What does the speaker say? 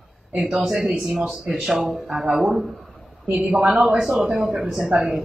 Entonces le hicimos el show a Raúl y dijo: Manolo, esto lo tengo que presentar en mi